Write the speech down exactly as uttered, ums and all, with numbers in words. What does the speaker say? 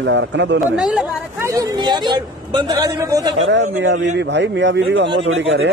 लगा रखा ना दोनों ने। नहीं लगा रखा है ये मेरी। बंद गाड़ी में कौन सा? अरे मियाँ बीवी भाई, मियाँ बीवी को हम थोड़ी कह रहे हैं।